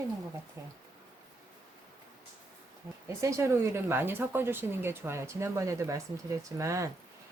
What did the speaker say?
있는 것 같아요. 에센셜 오일은 많이 섞어주시는 게 좋아요. 지난번에도 말씀드렸지만.